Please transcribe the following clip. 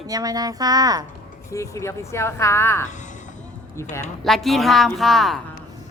เนี่ยไม่ได้ค่ะ คีคี Official ค่ะ อีแฟง Lucky Time ค่ะ